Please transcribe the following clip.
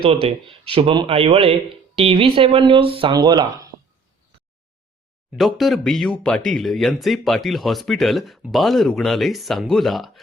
होते. Shubham Aivale, TV7 news, Sangola. Doctor BU. Patil यांचे Patil hospital, बाल रुग्णालय, सांगोला.